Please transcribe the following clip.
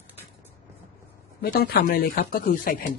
ไม่ต้องทำอะไรเลยครับ ก็คือใส่แผ่น